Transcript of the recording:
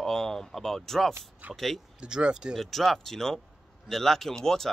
About drought, okay? The drought, yeah. The drought, you know, the lacking water.